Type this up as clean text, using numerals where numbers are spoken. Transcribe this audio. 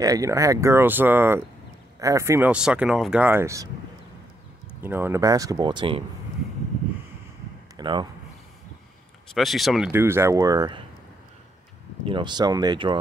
Yeah, you know, I had girls, I had females sucking off guys, you know, in the basketball team. You know, especially some of the dudes that were, you know, selling their